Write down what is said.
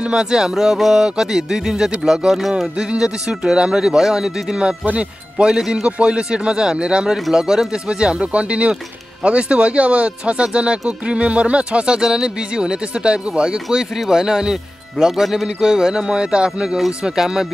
दिनमा चाहिँ हाम्रो अब कति 2 दिन जति भ्लग गर्नु, 2 दिन जति सुट राम्ररी भयो। अनि 2 दिनमा पनि पहिलो दिनको पहिलो सेटमा चाहिँ हामीले राम्ररी भ्लग गऱ्यौँ। त्यसपछि हाम्रो कन्टिन्यू अब यस्तो भयो कि अब 6-7 जनाको क्रु मेम्बरमा 6-7 जना नै बिजी हुने त्यस्तो टाइपको भयो कि कोही फ्री भएन, अनि भ्लग गर्ने पनि कोही भएन। म यता आफ्नो उसमा काममा।